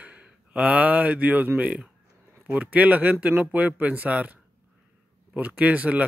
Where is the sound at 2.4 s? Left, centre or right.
Right.